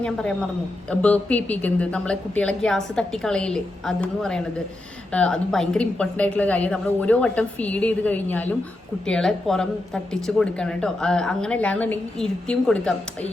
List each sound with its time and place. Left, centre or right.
0.0 s a woman's voice: centre